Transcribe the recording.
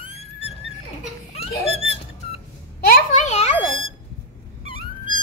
É, foi ela.